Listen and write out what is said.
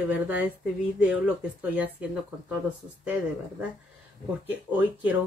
¿Verdad? Este video, lo que estoy haciendo con todos ustedes, ¿verdad? Porque hoy quiero